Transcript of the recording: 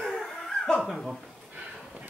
Oh, hang on.